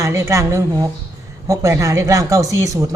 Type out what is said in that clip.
เลขล่าง16 685เลขล่าง94สูตร